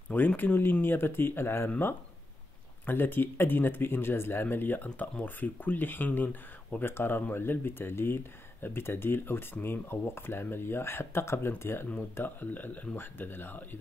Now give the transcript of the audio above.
ويمكن للنيابة العامة التي أذنت بإنجاز العملية أن تأمر في كل حين وبقرار معلل بتعديل أو تتميم أو وقف العملية حتى قبل انتهاء المدة المحددة لها.